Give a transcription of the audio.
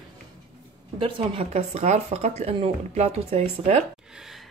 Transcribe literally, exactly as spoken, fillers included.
درتهم هكا صغار فقط لأنه البلاطو تاعي صغير.